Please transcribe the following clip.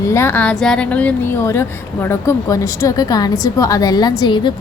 എല്ലാ ആചാരങ്ങളിലും നീ ഓരോ മുടക്കും കൊനിഷ്ടും ഒക്കെ കാണിച്ചപ്പോൾ അതെല്ലാം ചെയ്ത്.